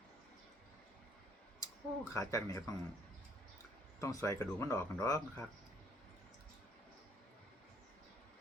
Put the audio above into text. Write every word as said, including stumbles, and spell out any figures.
โอ้ขาจักนี่ก็ต้อง ต้องสอยกระดูกมันออกกันดอกครับ